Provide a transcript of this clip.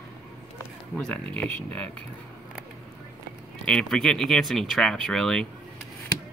What was that negation deck? And if we get against any traps, really.